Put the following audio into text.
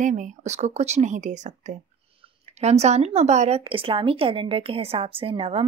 में उसको कुछ नहीं दे सकते। रमज़ानुल मुबारक इस्लामी कैलेंडर के हिसाब से नवा।